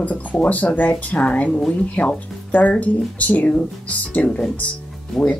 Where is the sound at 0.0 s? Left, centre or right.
Left.